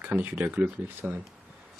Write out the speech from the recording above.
Kann ich wieder glücklich sein.